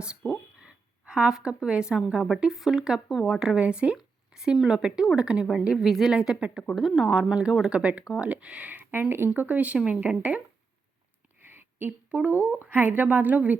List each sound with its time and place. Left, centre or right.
0.6 s a sound: centre
2.0 s speech: centre
3.4 s speech: centre
4.3 s a sound: centre
4.5 s speech: centre
4.8 s speech: centre
7.7 s speech: right
8.9 s speech: right
9.3 s speech: right
11.3 s a woman's voice: right